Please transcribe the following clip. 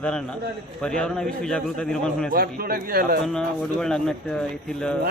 मतदारांना पर्यावरणाविषयी जागरूकता निर्माण होण्यासाठी आपण वडवळ नागनाथ येथील.